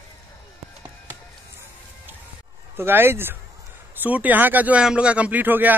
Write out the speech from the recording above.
तो guys suit यहाँ का जो है हम लोग का कंप्लीट हो गया।